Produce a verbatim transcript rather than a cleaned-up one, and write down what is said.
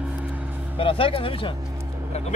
Pero acérquense, bicha.